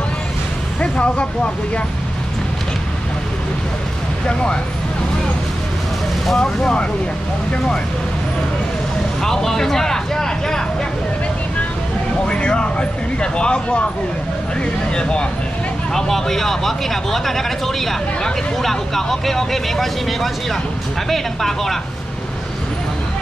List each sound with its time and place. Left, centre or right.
0.7 s speech: left
4.3 s speech: left
6.3 s speech: centre
9.2 s a sound: centre
12.3 s speech: left
15.0 s speech: left
15.9 s speech: centre